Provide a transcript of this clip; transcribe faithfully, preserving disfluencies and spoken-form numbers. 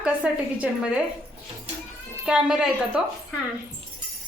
कशासाठी किचनमध्ये कॅमेरा आहे का तो? हा.